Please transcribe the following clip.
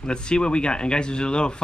Let's see what we got. And guys, there's a little